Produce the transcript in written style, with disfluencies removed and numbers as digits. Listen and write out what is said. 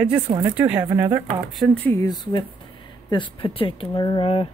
I just wanted to have another option to use with this particular